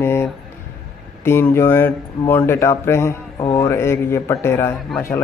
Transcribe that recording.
तीन जो है मोंडे टापरे हैं और एक ये पटेरा है माशाल्लाह।